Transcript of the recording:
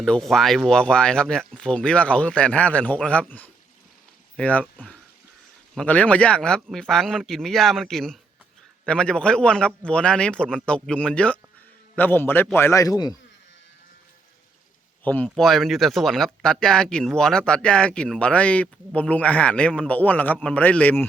ดูควายวัวควายครับเนี่ยฝูงที่ว่าเขาเพิ่ง150,000 160,000นะครับ นี่ครับ มันก็เลี้ยงมายากนะครับ มีฟางมันกินมีหญ้ามันกิน แต่มันจะบ่ค่อยอ้วนครับวัวหน้านี้ฝนมันตกยุงมันเยอะ แล้วผมไม่ได้ปล่อยไล่ทุ่ง ผมปล่อยมันอยู่แต่สวนครับ ตัดหญ้ากินวัวนะตัดหญ้ากินบ่ได้บำรุงอาหารนี่มันบ่อ้วนหรอกครับ มันบ่ได้เล็ม